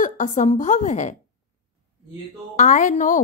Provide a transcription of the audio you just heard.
असंभव है। ये तो। I know.